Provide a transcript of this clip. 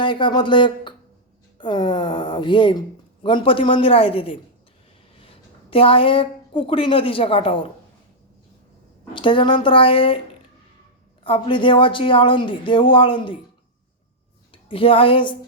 विनायकामधलं एक हे गणपती मंदिर आहे तिथे, ते आहे कुकडी नदीच्या काठावर. त्याच्यानंतर आहे आपली देवाची आळंदी, देहू आळंदी, हे आहे.